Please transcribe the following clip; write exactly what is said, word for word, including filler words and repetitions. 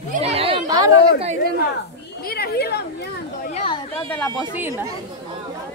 Que le hagan barra, le está diciendo. Mira, Gilo miando allá detrás de la bocina.